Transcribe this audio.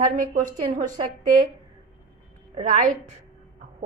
में क्वेश्चन हो सकते, राइट।